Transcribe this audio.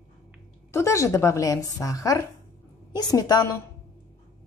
Туда же добавляем сахар и сметану.